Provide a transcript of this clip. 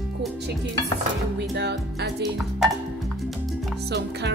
Cook chicken stew without adding some carrots.